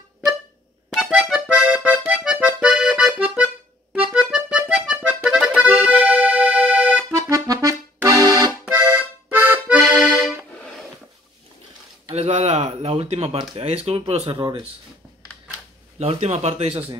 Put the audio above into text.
Ahí les va la última parte. Ahí disculpen por los errores. La última parte dice así.